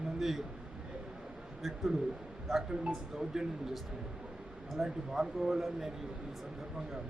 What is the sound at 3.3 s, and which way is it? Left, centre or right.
Speech, centre.